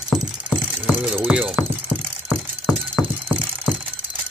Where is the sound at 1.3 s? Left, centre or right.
Centre.